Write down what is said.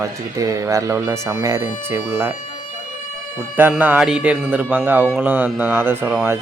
வச்சுக்கிட்டு வேறு லெவலில் செம்மையாக இருந்துச்சு. உள்ள விட்டான்னா ஆடிக்கிட்டே இருந்திருப்பாங்க. அவங்களும் அந்த நாதஸ்வரம்.